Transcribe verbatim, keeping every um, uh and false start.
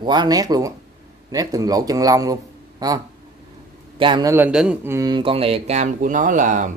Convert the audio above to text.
Quá nét luôn á, nét từng lỗ chân lông luôn ha. Cam nó lên đến, con này cam của nó là.